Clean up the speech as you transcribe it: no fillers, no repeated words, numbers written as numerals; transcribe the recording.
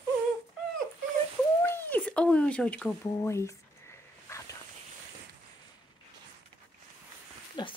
Boys! Oh, you're such good boys. Well done. That's